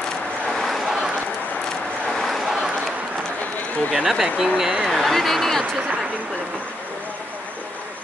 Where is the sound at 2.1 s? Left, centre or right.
Centre.